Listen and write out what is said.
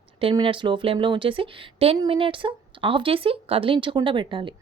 10 minutes లో ఫ్లేమ్లో ఉంచేసి 10 మినిట్స్ ఆఫ్ చేసి కదిలించకుండా పెట్టాలి.